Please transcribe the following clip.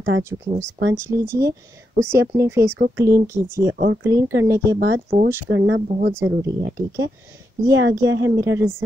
बता चुकी हूँ। स्पंज लीजिए, उससे अपने फेस को क्लीन कीजिए और क्लीन करने के बाद वॉश करना बहुत ज़रूरी है, ठीक है। ये आ गया है मेरा रिजल्ट।